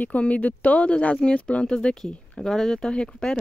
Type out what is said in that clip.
E comido todas as minhas plantas daqui. Agora já tô recuperando.